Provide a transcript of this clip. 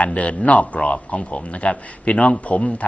เดินนอกกรอบของผมนะครับ พี่น้องผม